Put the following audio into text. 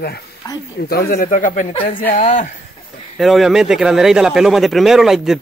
Entonces le toca penitencia a... Pero obviamente que la Nereida la peló más de primero, la de